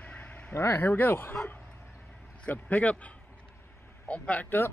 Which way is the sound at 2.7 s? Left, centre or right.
Left.